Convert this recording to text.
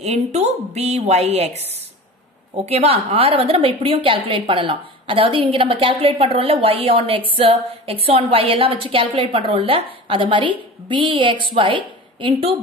Into BYX. ஓகேவா? ஆரை வந்து நம்ம இப்படியும் கால்குலேட் பண்ணலாம். அதாவது இங்க நம்ம calculate பண்றோம்ல, y on x, x on y எல்லாம் வச்சு கால்குலேட் பண்றோம்ல, அத மாதிரி BXY into.